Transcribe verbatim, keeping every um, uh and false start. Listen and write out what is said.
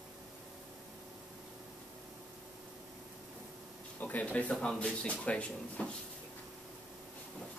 Okay, based upon this equation.